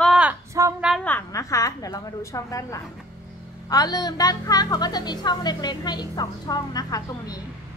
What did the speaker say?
ก็ช่องด้านหลังนะคะ เดี๋ยวเรามาดูช่องด้านหลัง อ๋อลืมด้านข้างเขาก็จะมีช่องเล็กๆให้อีก2ช่องนะคะ ตรงนี้